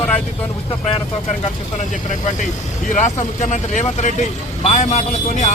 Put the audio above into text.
రాయితీతో ఉచిత ప్రయాణ సౌకర్యం కల్పిస్తానని చెప్పినటువంటి ఈ రాష్ట్ర ముఖ్యమంత్రి రేవంత్ రెడ్డి మాయ మాటలతోని.